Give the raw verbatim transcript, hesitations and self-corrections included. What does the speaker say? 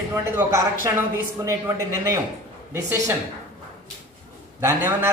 ఒక అరక్షణం తీసుకునేటువంటి నిర్ణయం, డిసిషన్. దాన్ని ఏమన్నారు?